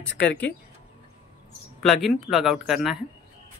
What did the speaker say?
करके plug in plug out करना है।